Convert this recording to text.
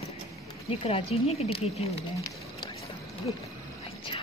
ये कराची नहीं है कि डकैती हो जाए। अच्छा।